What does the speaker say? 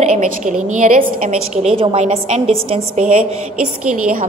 Image के लिए, nearest image के लिए जो -n distance पे है, इसके लिए हम।